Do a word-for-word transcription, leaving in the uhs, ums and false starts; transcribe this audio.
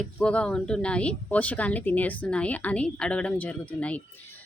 ఎక్కువగా ఉంటున్నాయి, పోషకాలని తినేస్తున్నాయి అని అడగడం జరుగుతున్నాయి.